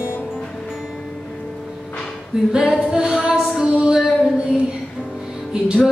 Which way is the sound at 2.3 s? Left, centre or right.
Centre.